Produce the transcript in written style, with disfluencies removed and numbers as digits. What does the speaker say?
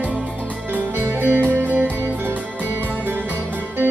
(no speech)